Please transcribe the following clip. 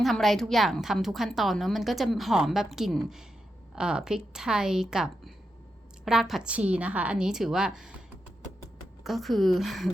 ทำอะไรทุกอย่างทำทุกขั้นตอนเนาะมันก็จะหอมแบบกลิ่น พริกไทยกับ รากผักชีนะคะ อันนี้ถือว่า ก็คือ